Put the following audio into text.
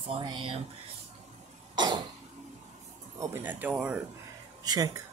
4 a.m. Open the door, check.